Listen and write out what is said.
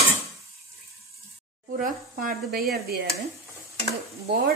ಪೂರ ಪಾಡ್ದು ಬೇಯರ್ದಿಯಾನು. ಒಂದು ಬೋರ್ಡ್.